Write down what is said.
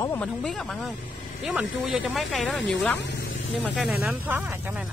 Mà mình không biết các bạn ơi. Nếu mình chui vô trong mấy cây đó là nhiều lắm. Nhưng mà cây này nó thoáng à, trong này nè.